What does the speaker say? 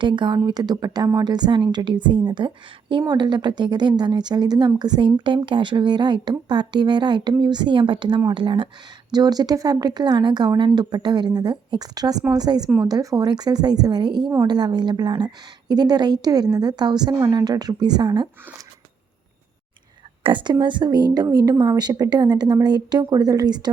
Gown വിത്ത് dupatta മോഡൽസാണ് introduce ചെയ്യുന്നത്. ഈ മോഡലിന്റെ പ്രത്യേകത എന്താണെന്ന് വെച്ചാൽ, ഇത് നമുക്ക് same time casual wear ആയിട്ടും പാർട്ടി വെയർ ആയിട്ടും യൂസ് ചെയ്യാൻ പറ്റുന്ന മോഡലാണ്. ജോർജറ്റ് ഫാബ്രിക്കിലാണ് ഗൗൺ ആൻഡ് ദുപ്പട്ട വരുന്നത്. Extra small size മുതൽ 4XL size വരെ ഈ മോഡൽ അവൈലബിൾ ആണ്. ഇതിന്റെ റേറ്റ് വരുന്നത് 1100 റുപ്പീസാണ്. കസ്റ്റമേഴ്സ് വീണ്ടും വീണ്ടും ആവശ്യപ്പെട്ട് വന്നിട്ട് നമ്മൾ ഏറ്റവും കൂടുതൽ റീസ്റ്റോക്ക്.